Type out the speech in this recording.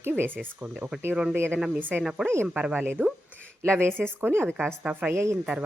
వేసేసుకోండి. 1, 2 ఏదైనా మిస్ అయినా కూడా ఏం పర్వాలేదు. ఇలా వేసేసుకొని అవి కాస్త ఫ్రై అయిన తర్వాత.